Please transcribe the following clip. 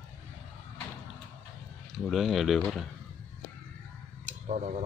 Bộ đế này đều hết rồi.